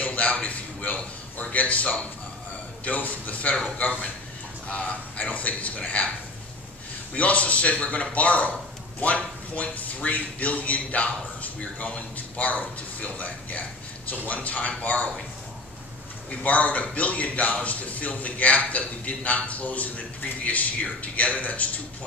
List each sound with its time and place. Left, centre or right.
0.0 s a sound: left
2.8 s a man's voice: left
4.6 s a man's voice: left
7.2 s a man's voice: left
16.3 s a man's voice: left